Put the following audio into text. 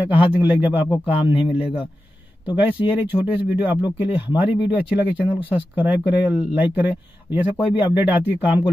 कहाँ से निकलेगा जब आपको काम नहीं मिलेगा। तो गाइस ये रही छोटी सी वीडियो आप लोग के लिए। हमारी वीडियो अच्छी लगे चैनल को सब्सक्राइब करें, लाइक करें। जैसे कोई भी अपडेट आती है काम को।